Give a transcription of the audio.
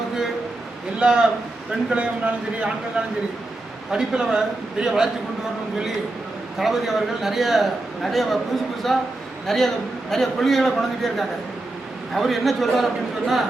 எல்லா பெண்களையும்னாலும் சரி ஆண்கள்னாலும் சரி படிப்பில் பெரிய வளர்ச்சி கொண்டு வரணும்னு சொல்லி தளபதி அவர்கள் நிறைய நிறைய புதுசு புதுசாக நிறைய நிறைய கொள்கைகளை கொண்டு வந்துகிட்டே இருக்காங்க. அவர் என்ன சொல்கிறார் அப்படின்னு சொன்னால்.